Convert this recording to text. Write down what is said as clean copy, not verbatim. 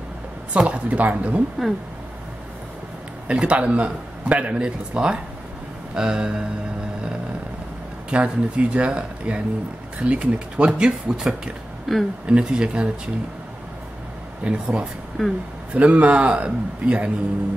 تصلحت القطعة عندهم. القطعة لما بعد عملية الإصلاح كانت النتيجة يعني تخليك انك توقف وتفكر. النتيجة كانت شيء يعني خرافي. فلما يعني.